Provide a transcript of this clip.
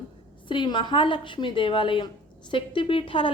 శ్రీ మహాలక్ష్మి దేవాలయం. శక్తిపీఠాల.